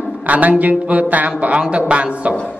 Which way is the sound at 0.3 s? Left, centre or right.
Right.